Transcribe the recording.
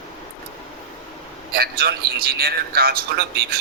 একজন ইঞ্জিনিয়ারের কাজ হলো বিভিন্ন।